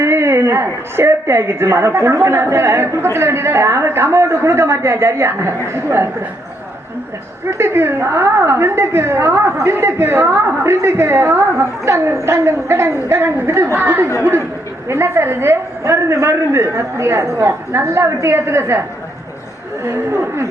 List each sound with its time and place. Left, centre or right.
0.0 s a woman's voice: right
7.6 s a woman's voice: right
19.9 s a woman's voice: right